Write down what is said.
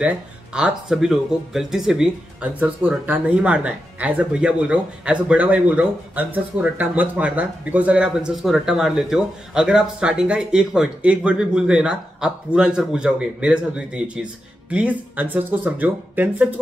है। आप सभी लोगों को गलती से भी आंसर्स को रट्टा नहीं मारना है। एज अ भैया बोल रहा हूँ, एज अ बड़ा भाई बोल रहा हूँ, आंसर्स को रट्टा मत मारना, because अगर आप आंसर्स को रट्टा मार लेते हो, अगर आप स्टार्टिंग का एक पॉइंट एक वर्ड भी भूल गए ना, आप पूरा आंसर भूल जाओगे। मेरे साथ हुई थी ये चीज। प्लीज आंसर्स को समझो, कंसेप्ट।